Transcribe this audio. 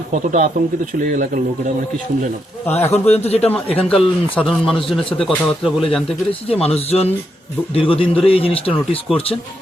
কতটা আতঙ্কিত ছিল এই এলাকার লোকেরা, মানে কি শুনলেন আপনি? এখন পর্যন্ত যেটা এখানকার সাধারণ মানুষজনের সাথে কথাবার্তা বলে জানতে পেরেছি যে মানুষজন দীর্ঘদিন ধরে এই জিনিসটা নোটিস করছেন।